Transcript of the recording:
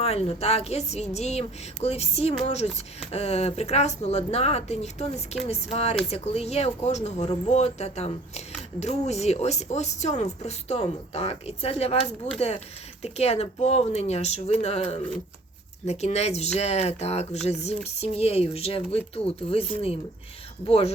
Так, є свій дім, коли всі можуть прекрасно ладнати, ніхто ні з ким не свариться, коли є у кожного робота, там, друзі, ось цьому, в простому, так. І це для вас буде таке наповнення, що ви на кінець вже, так, вже з сім'єю, вже ви тут, ви з ними. Боже.